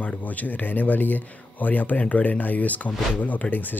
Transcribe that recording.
Smart watch रहने वाली है। और यहाँ पर Android and iOS compatible operating system।